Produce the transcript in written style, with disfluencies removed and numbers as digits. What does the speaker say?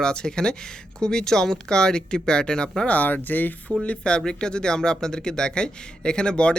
আছে এখানে। খুবই চমৎকার একটি প্যাটার্ন আপনার। আর যেই ফুললি ফ্যাব্রিকটা যদি আমরা আপনাদেরকে দেখাই, এখানে বডি।